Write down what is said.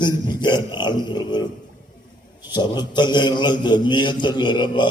പ്പിക്കാൻ ആളുകൾ വരും. സമസ്ത കേരള ജംഇയ്യത്തുൽ ഉലമ.